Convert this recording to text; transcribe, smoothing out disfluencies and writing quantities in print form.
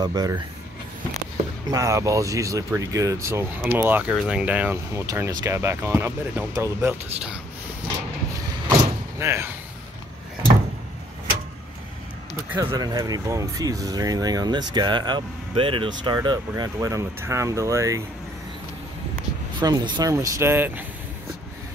Better. My eyeball's usually pretty good, so I'm gonna lock everything down and we'll turn this guy back on. I bet it don't throw the belt this time. Now, because I didn't have any blown fuses or anything on this guy, I bet it'll start up. We're gonna have to wait on the time delay from the thermostat.